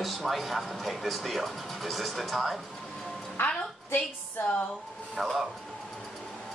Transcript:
Just might have to take this deal. Is this the time? I don't think so. Hello.